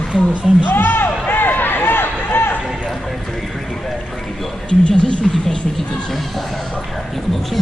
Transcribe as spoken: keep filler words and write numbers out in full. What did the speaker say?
Famousness. Jimmy John's is freaky fast, freaky good, sir. Like a boxer.